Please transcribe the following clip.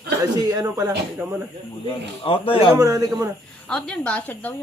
Ay, si ano pala, ikaw muna. Wala na. Out na yan. Halika muna, halika muna. Out yun, basher daw yun.